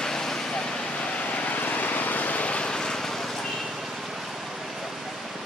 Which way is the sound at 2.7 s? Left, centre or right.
Centre.